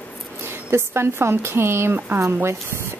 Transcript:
This FunFoam came with